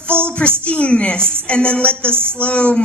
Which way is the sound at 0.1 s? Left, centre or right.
Left.